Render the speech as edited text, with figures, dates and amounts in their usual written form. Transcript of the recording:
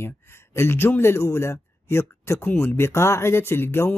الجملة الأولى تكون بقاعدة ال going.